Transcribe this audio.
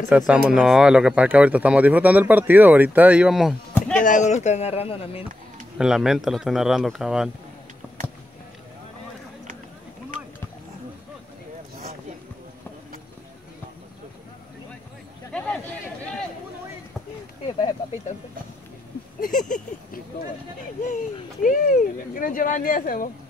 Estamos, no, lo que pasa es que ahorita estamos disfrutando el partido. Ahorita íbamos. Es que Dago lo está narrando en la mente. En la mente lo estoy narrando, cabal. Sí, parece papito. Sí, no llevan ni ese vos.